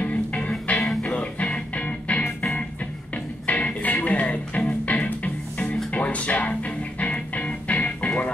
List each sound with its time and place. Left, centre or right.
0.0 s music: left
3.4 s music: left